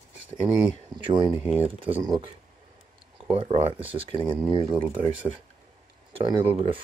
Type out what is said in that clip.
Just any join here that doesn't look quite right is just getting a new little dose of tiny little bit of